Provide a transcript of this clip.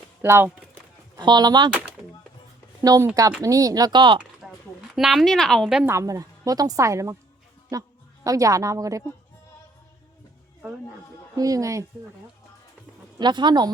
เรา พอแล้วมั้ง นมกับอันนี้แล้วก็น้ำนี่เราเอาแบบน้ำมานะไม่ต้องใส่แล้วมั้งเนาะเราหยาน้ำมันก็ได้ปะ เออน้ำ หรือยังไง แล้วขนม